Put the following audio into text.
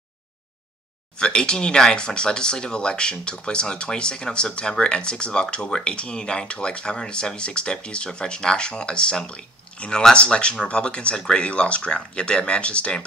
The 1889 French legislative election took place on the 22nd of September and 6th of October 1889 to elect 576 deputies to the French National Assembly. In the last election, Republicans had greatly lost ground, yet they had managed to stay in